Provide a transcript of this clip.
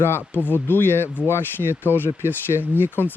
Powoduje właśnie to, że pies się nie koncentruje.